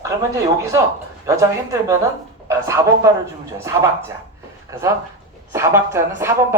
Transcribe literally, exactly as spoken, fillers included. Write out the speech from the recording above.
그러면 이제 여기서 여자가 힘들면은 사 번 발을 주면 돼요. 사박자. 그래서 사박자는 사 번 발.